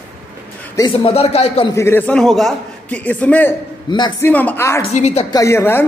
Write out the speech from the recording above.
तो इस मदर का एक कॉन्फ़िगरेशन होगा कि इसमें मैक्सिमम 8 GB तक का ये रैम।